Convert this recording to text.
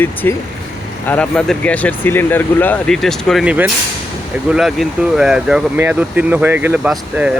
দিচ্ছি। আর আপনাদের গ্যাসের সিলিন্ডারগুলো রিটেস্ট করে নেবেন। এগুলা কিন্তু যখন মেয়াদ উত্তীর্ণ হয়ে গেলে।